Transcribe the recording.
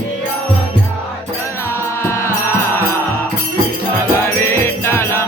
Vitthal Vitthal.